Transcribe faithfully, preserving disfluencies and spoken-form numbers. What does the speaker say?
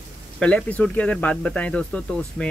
पहले एपिसोड की अगर बात बताएं दोस्तों तो उसमें।